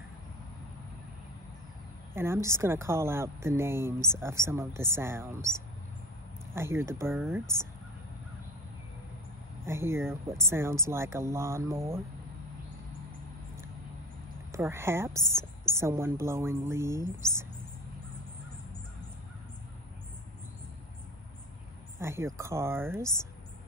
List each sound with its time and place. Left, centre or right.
2.1 s a woman's voice: centre
9.7 s a woman's voice: centre
14.5 s a woman's voice: centre
22.0 s a woman's voice: centre